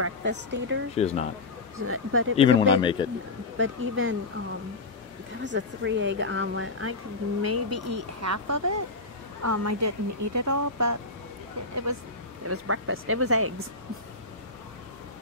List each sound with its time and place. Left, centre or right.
0.0 s speech: right
0.9 s speech: centre
1.9 s speech: right
2.3 s speech: centre
3.5 s speech: right
5.4 s speech: right
12.4 s speech: right